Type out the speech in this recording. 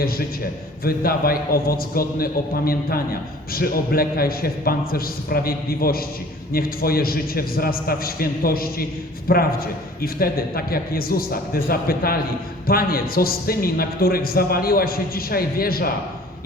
Życie, wydawaj owoc godny opamiętania, przyoblekaj się w pancerz sprawiedliwości. Niech Twoje życie wzrasta w świętości, w prawdzie. I wtedy, tak jak Jezusa, gdy zapytali: Panie, co z tymi, na których zawaliła się dzisiaj wieża?